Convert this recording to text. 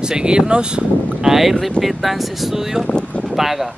Seguirnos a RP Dance Studio paga.